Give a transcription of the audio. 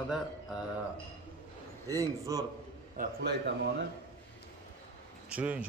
Eng zo'r qulay tomoni. Chiroyli.